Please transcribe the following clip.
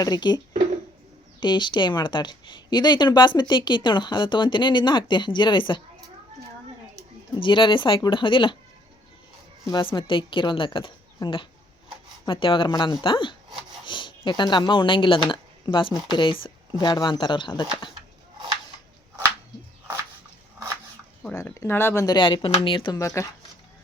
ಈಕಿ ಟೇಸ್ಟಿಯಾಗಿ ಮಾಡ್ತಾಳ್ರಿ. ಇದು ಐತೆ ನೋಡಿ, ಬಾಸ್ಮತಿ ಅಕ್ಕಿ ಐತೆ ನೋಡು, ಅದು ತೊಗೊಂತೀನಿ. ಇದನ್ನ ಹಾಕ್ತೀಯ? ಜೀರಾ ರೈಸ, ಜೀರಾ ರೈಸ್ ಹಾಕಿಬಿಡು, ಹೌದಿಲ್ಲ? ಬಾಸ್ಮತಿ ಅಕ್ಕಿ ಇರೋಲ್ದಕ್ಕದು ಹಂಗೆ. ಮತ್ತೆ ಯಾವಾಗಾರ ಮಾಡೋಣಂತ, ಯಾಕಂದ್ರೆ ಅಮ್ಮ ಉಣ್ಣಂಗಿಲ್ಲ ಅದನ್ನು. ಬಾಸ್ಮತಿ ರೈಸ್ ಬ್ಯಾಡವಾ ಅಂತಾರವ್ರು ಅದಕ್ಕೆ. ಉಳ್ಳಾಗಡ್ಡಿ ನಳ ಬಂದವ್ರಿ ಯಾರಿಪ್ಪನು ನೀರು ತುಂಬಾಕ.